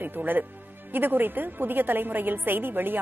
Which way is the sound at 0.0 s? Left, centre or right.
Right.